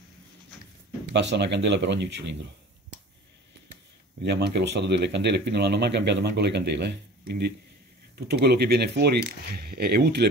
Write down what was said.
Basta una candela per ogni cilindro. Vediamo anche lo stato delle candele, qui non hanno mai cambiato manco le candele, eh? Quindi tutto quello che viene fuori è utile.